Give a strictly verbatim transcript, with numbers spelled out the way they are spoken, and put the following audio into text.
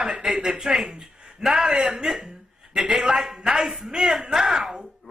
They, they've changed. Now they're admitting that they like nice men now.